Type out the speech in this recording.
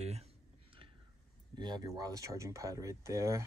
You have your wireless charging pad right there.